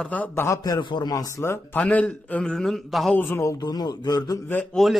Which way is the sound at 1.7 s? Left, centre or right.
Left.